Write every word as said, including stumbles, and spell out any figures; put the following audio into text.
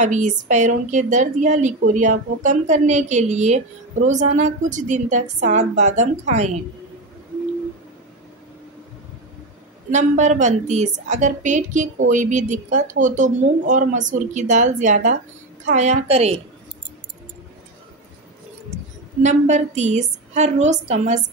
अट्ठाईस, पैरों के दर्द या लिकोरिया को कम करने के लिए रोज़ाना कुछ दिन तक सात बादाम खाएं। नंबर उनतीस, अगर पेट की कोई भी दिक्कत हो तो मूंग और मसूर की दाल ज़्यादा खाया करें। नंबर तीस, हर रोज़ कम अज़।